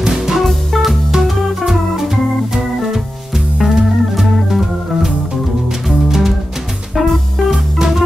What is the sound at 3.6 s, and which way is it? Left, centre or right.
Music, centre.